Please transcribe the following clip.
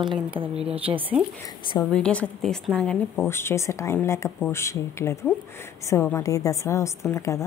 అయింది కదా వీడియో చేసి. సో వీడియోస్ అయితే తీస్తున్నాను కానీ పోస్ట్ చేసే టైం లేక పోస్ట్ చేయట్లేదు. సో మరి దసరా వస్తుంది కదా.